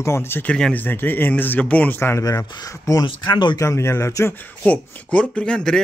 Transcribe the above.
Do'konni ichiga kirganingizdan keyin endi sizga bonuslarni beramiz. Bonus qanday ukam deganlar uchun, xo'p, ko'rib turgan.